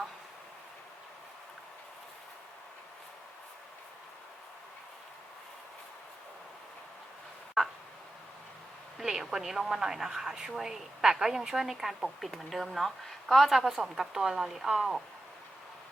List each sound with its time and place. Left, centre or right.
9.0 s a woman's voice: centre